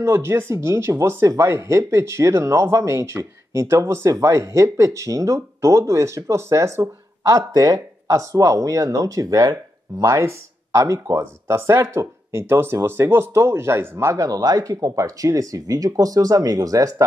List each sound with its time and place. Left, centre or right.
0.0 s speech: right